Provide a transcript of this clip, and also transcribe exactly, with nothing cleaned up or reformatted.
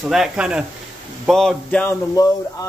So that kind of bogged down the load.